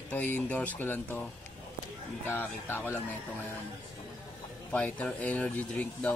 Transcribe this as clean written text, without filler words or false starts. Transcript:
Ito, i-endorse ko lang to. Kakakita ko lang na ito ngayon. Fighter Energy Drink daw.